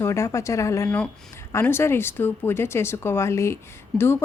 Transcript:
షోడోపచారాలను అనుసరిస్తూ పూజ చేసుకోవాలి. ధూప.